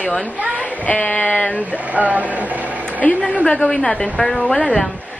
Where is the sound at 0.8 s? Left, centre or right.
Left.